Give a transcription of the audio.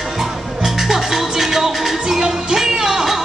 我自将情听。